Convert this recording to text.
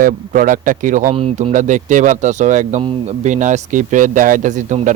প্রোডাক্টটা কীরকম তোমরা দেখতেই পারতাছো, একদম বিনা স্কিপে দেখাইতেছি তোমরা।